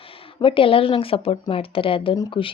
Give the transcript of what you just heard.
But ಎಲ್ಲರೂ ನಂಗೆ support ಮಾಡ್ತಾರೆ, ಅದೊಂದು ಖುಷಿ.